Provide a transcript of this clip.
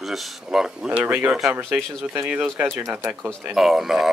It's just a lot of. Are there regular conversations with any of those guys? Or you're not that close to any of them? Oh, no,